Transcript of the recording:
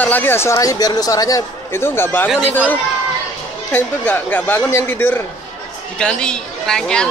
Lagi ya suaranya, biar lu suaranya itu nggak bangun itu. Itu nggak bangun yang tidur. Diganti rangkaian.